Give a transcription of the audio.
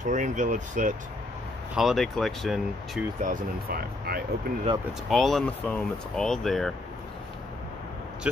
Victorian Village Set, Holiday Collection 2005. I opened it up. It's all in the foam. It's all there. Just